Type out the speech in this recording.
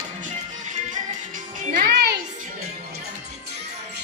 Nice.